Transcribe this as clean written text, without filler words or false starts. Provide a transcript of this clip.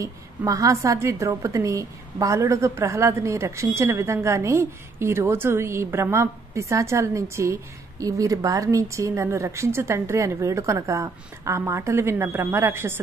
మహాసాధ్వి ద్రౌపదిని, బాలుడుగు ప్రహ్లాదుని రక్షించిన విధంగానే ఈరోజు ఈ బ్రహ్మ పిశాచాల నుంచి, ఈ వీరి బారి నుంచి నన్ను రక్షించు తండ్రి అని వేడుకొనగా ఆ మాటలు విన్న బ్రహ్మరాక్షసులు.